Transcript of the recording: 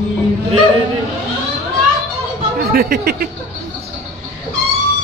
రే.